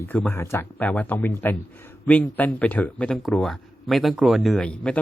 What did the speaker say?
คือมหาจักรแปลว่าต้องวิ่งเต้น วิ่งเต้นไปเถอะไม่ต้องกลัว ไม่ต้องกลัวเหนื่อยไม่ต้อง